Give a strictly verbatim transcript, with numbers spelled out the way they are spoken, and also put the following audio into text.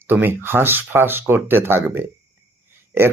তুমি হাঁসফাঁস করতে থাকবে।